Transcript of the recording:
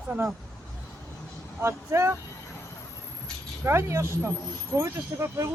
А це, звісно, коли ти себе.